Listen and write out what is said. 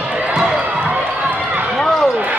No.